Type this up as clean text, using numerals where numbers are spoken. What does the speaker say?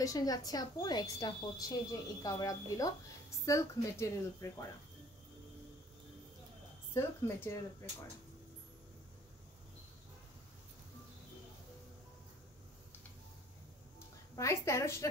যাচ্ছে আপু। নেক্সটটা হচ্ছে যে এই কাভার আপ গুলো সিল্ক মেটেরিয়াল উপরে করা, সিল্ক মেটেরিয়াল উপরে করা। প্রাইস 1300।